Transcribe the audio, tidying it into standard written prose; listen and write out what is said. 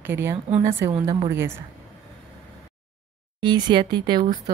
Querían una segunda hamburguesa. Y si a ti te gustó